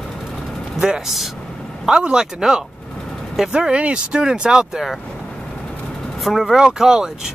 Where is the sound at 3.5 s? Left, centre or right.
Right.